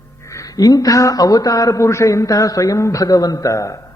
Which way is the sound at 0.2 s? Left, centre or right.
Left.